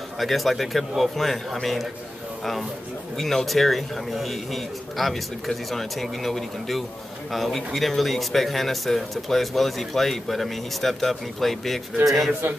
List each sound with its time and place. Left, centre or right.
0.2 s speech: centre
3.2 s speech: centre
12.3 s a man's voice: right